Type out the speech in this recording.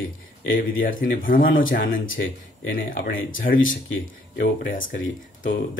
એ વિદ્યાર્થીને ભણવાનો જે આનંદ છે એને આપણે જાળવી શકીએ એવો પ્રયાસ કરીએ તો.